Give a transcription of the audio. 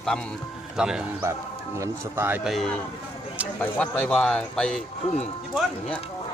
ตำแบบเหมือนสไตล์ไปวัดไปวาไปทุ่งอย่างเงี้ย